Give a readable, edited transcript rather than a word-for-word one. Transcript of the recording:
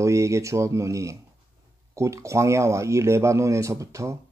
너희에게 주었노니 곧 광야와 이 레바논에서부터.